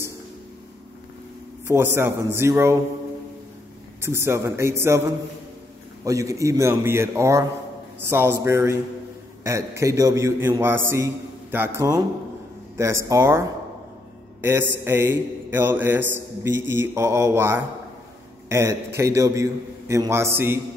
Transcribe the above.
470-2787, or you can email me at rsalsberry@kwnyc.com. That's R S A L S B E R R Y at KWNYC.